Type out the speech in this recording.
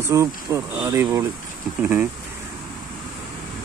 Super, അടിപൊളി.